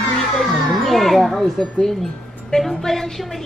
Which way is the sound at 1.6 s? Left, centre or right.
Centre.